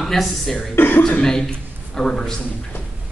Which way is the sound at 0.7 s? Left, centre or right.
Left.